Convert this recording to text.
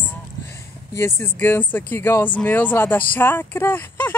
E esses gansos aqui igual os meus lá da chácara.